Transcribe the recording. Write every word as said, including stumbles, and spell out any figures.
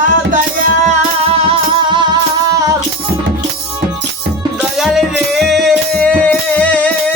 দয়াল, দয়াল রে।